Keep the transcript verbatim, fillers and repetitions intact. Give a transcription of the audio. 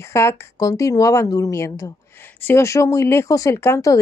Huck continuaban durmiendo. Se oyó muy lejos el canto de.